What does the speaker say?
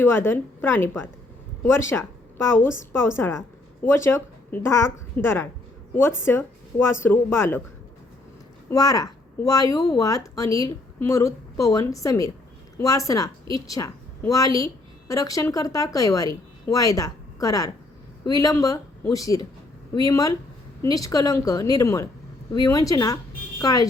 अभिवादन, प्राणिपात. वर्षा पाऊस, पावसाळा. वचक धाक, दराड. वत्स वासरू, बालक. वारा वायू, वात, अनिल, मरुत, पवन, समीर. वासना इच्छा. वाली रक्षणकर्ता, कैवारी. वायदा करार. विलंब उशीर. विमल निष्कलंक, निर्मळ. विवंचना काळजी.